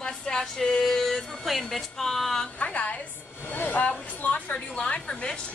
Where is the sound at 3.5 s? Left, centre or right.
Left.